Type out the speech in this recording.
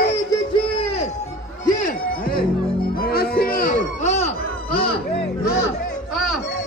Didi! Yeah! Assim, ó, ó, ó, ó, ó.